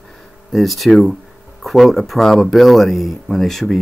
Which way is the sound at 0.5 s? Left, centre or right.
Centre.